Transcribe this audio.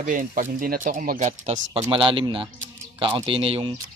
Sabihin, pag hindi na to kumagat, tas pag malalim na, kaunti na yung